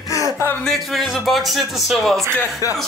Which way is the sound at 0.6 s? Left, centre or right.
Centre.